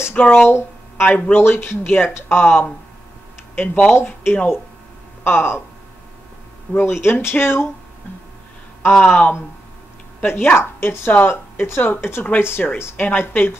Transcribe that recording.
Girl, I really can get involved, you know, really into. But yeah, it's a great series, and I think